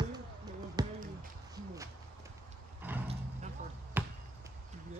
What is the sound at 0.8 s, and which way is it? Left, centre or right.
Basketball bounce, centre.